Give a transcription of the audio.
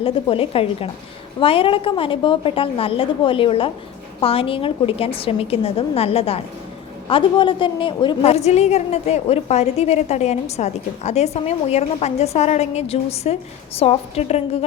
നല്ലതുപോലെ കഴുകണം. വയറിളക്കം അനുഭവപ്പെട്ടാൽ നല്ലതുപോലെയുള്ള പാനീയങ്ങൾ കുടിക്കാൻ ശ്രമിക്കുന്നതും നല്ലതാണ്. അതുപോലെ തന്നെ ഒരു നിർജ്ജലീകരണത്തെ ഒരു പരിധി വരെ തടയാനും സാധിക്കും. അതേസമയം ഉയർന്ന പഞ്ചസാര അടങ്ങിയ ജ്യൂസ്, സോഫ്റ്റ് ഡ്രിങ്കുകൾ.